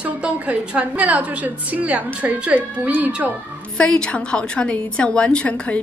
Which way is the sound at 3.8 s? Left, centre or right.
Centre.